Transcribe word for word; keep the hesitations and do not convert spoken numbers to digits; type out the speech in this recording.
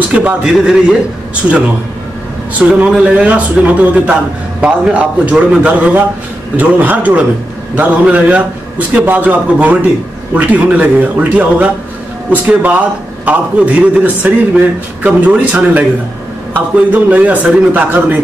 उसके बाद धीरे धीरे ये सूजन होगा, सूजन होने लगेगा। सूजन होते होते बाद में आपको जोड़ों में दर्द होगा, जोड़ों में, हर जोड़ों में दर्द होने लगेगा। उसके बाद जो आपको वोमिटिंग, उल्टी होने लगेगा, उल्टियाँ होगा। उसके बाद आपको धीरे धीरे शरीर में कमजोरी छाने लगेगा, आपको एकदम लगेगा शरीर में ताकत नहीं।